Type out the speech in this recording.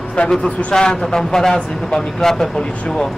Z tego co słyszałem, to tam dwa razy chyba mi klapę policzyło.